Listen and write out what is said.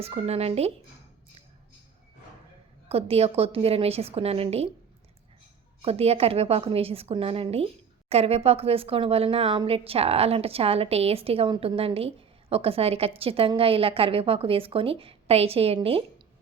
వేసుకున్నానండి. కొద్దిగా కొత్తిమీరని వేసేసుకున్నానండి. కొద్దిగా కరివేపాకును వేసేసుకున్నానండి. కరివేపాకు వేసుకోవడం వలన ఆమ్లెట్ చాలా అంటే చాలా టేస్టీగా ఉంటుందండి. ఒకసారి ఖచ్చితంగా ఇలా కరివేపాకు వేసుకొని ట్రై చేయండి.